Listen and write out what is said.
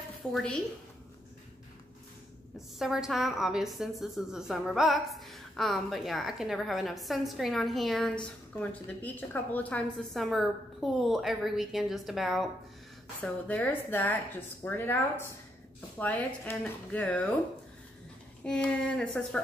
40. It's summertime, obvious since this is a summer box. But yeah, I can never have enough sunscreen on hand. Going to the beach a couple of times this summer, pool every weekend just about. So there's that. Just squirt it out, apply it, and go. And it says for